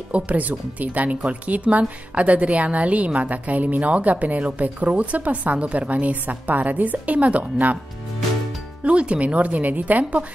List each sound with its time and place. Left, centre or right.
0.1 s speech: right
8.8 s speech: right